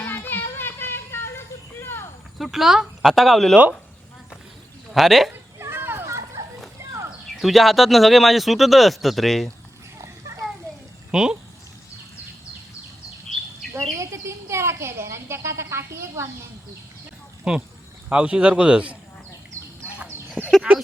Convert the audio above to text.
सुटलो. आता गावलेलो. अरे, तुझ्या हातात ना सगळे माझे सुटतच असतात रे. हम्म? गरियेचे तीन पेरा केले आणि त्याका आता काठी एक बांधली. हम्म. आवशी सारखंच.